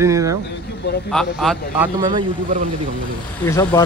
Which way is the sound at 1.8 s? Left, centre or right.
Centre.